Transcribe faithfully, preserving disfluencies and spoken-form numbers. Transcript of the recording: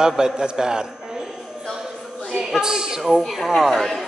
But that's bad. Self-discipline. It's so hard.